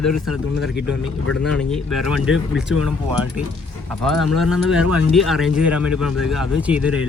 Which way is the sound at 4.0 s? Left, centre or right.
Centre.